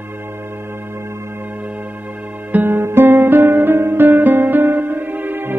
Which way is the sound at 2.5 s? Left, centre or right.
Right.